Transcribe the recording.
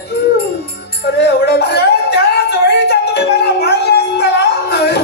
अरे एवढा अरे त्याच वेळी जर तुम्ही मला मारलं असता ना.